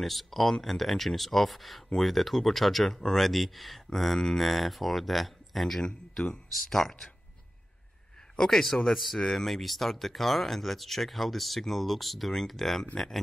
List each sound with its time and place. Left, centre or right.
0.0 s speech: centre
5.8 s speech: centre
8.4 s speech: centre
8.9 s speech: centre
9.2 s speech: centre
9.5 s speech: centre